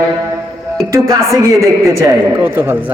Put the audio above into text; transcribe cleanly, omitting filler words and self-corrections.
একটু কাছে গিয়ে দেখতে চাই। কৌতূহল।